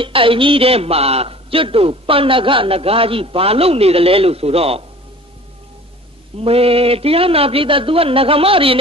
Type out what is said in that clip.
အိုင်ကြီးထဲမှာ ကျွတ်တို့ပန္နကနဂါကြီး ဘာလုပ်နေတယ်လဲလို့ဆိုတော့ မေတရားနာပိသ तू ကနဂမတွေ